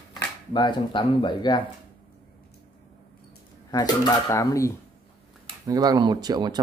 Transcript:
387 g, 238 ly. Các bác là 1 triệu 100.